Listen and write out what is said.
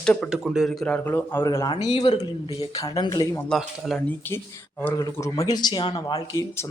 கஷ்டப்பட்டு கொண்டு இருக்கிறார்களோ அவர்கள் அனைவர்களினுடைய கடன்களையும் அல்லாஹ் தாலா நீக்கி அவர்களுக்கு ஒரு மகிழ்ச்சியான வாழ்க்கையும்.